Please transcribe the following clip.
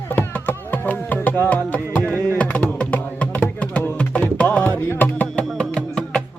ধ্বংসকালে তোমায় বলতে পারিনি।